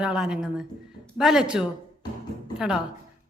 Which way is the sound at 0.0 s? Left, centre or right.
Centre.